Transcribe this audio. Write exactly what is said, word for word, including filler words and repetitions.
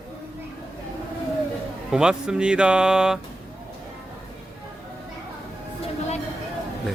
고맙습니다. 네.